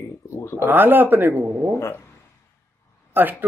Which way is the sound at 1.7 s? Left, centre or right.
Left.